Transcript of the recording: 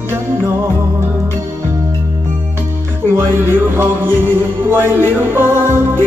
忍耐。為了學業，為了不。